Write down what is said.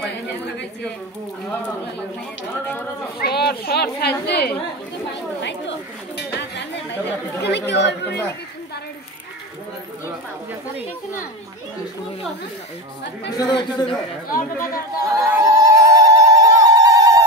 সর, সর, সাইড দে।